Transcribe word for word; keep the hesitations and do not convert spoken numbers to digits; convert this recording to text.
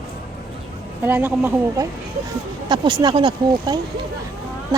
Wala na akong mahukay. Tapos na ako naghukay.